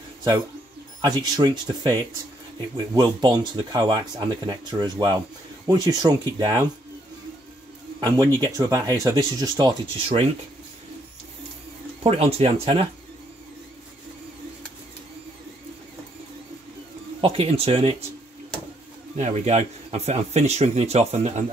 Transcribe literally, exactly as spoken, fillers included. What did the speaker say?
So as it shrinks to fit, it, it will bond to the coax and the connector as well. Once you've shrunk it down, and when you get to about here, so this has just started to shrink, put it onto the antenna, lock it and turn it. There we go. And, and finish shrinking it off, and, and,